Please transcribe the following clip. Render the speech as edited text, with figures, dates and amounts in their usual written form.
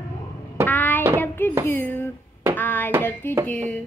I love to do, I love to do.